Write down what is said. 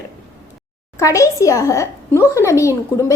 கடைசியாக நூஹ் நபியின் குடும்ப.